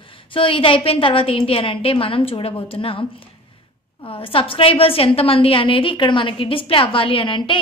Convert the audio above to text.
So ఇది అయిపోయిన తర్వాత ఏంటి అని అంటే మనం చూడబోతున్నాం సబ్స్క్రైబర్స్ ఎంతమంది అనేది ఇక్కడ మనకి డిస్ప్లే అవ్వాలి అని అంటే.